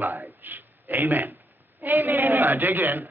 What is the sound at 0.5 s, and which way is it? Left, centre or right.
A man's voice, right.